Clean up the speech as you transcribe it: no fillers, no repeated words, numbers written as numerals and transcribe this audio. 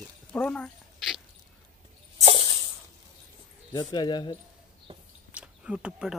पढ़ो ना। जब का जा फिर। यूट्यूब पे।